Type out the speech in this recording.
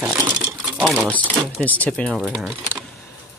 Almost. Everything's tipping over here.